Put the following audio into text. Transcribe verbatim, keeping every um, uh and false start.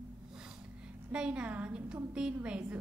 Đây là những thông tin về dự.